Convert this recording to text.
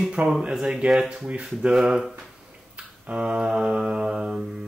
Problem as I get with the